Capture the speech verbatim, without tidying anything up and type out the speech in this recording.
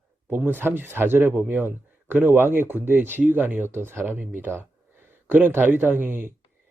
본문 삼십사 절에 보면 그는 왕의 군대의 지휘관이었던 사람입니다. 그는 다윗 왕이